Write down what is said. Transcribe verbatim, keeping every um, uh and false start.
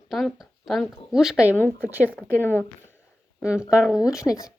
Танк, танк, пушка, і ми по чистку кинемо м, пару лучниць.